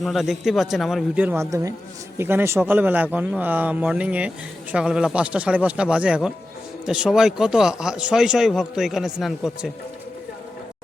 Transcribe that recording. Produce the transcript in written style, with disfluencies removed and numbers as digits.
আপনারা দেখতে পাচ্ছেন আমার ভিডিওর মাধ্যমে। এখানে সকালবেলা এখন মর্নিংয়ে সকালবেলা 5টা 5:30 বাজে এখন। তো সবাই কত শয়ে শয়ে ভক্ত এখানে স্নান করছে।